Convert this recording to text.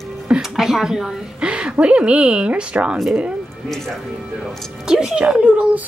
I have none. What do you mean? You're strong, dude. Do you see the noodles?